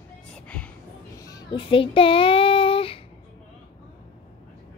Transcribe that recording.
집에 있을 때.